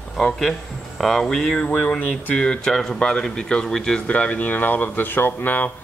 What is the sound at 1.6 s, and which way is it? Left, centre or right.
Speech, left.